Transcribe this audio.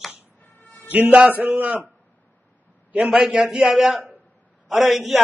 જિંદાસ એનું નામ. કેમ ભાઈ, ક્યાંથી આવ્યા? અરે અહીંથી.